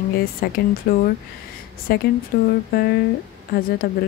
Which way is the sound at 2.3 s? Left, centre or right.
Left.